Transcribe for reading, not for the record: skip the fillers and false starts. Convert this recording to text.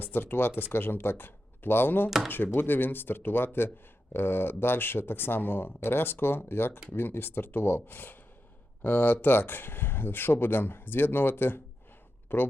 Стартувати, скажімо так, плавно, чи буде він стартувати далі так само резко, як він і стартував. Так, що будемо з'єднувати?